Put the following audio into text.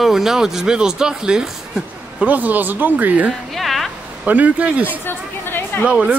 Oh, nou, het is inmiddels daglicht. Vanochtend was het donker hier. Ja. Maar nu, kijk eens. Zelfs de kinderen even Blauwe lucht.